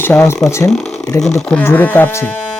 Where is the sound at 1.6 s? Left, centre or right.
Left.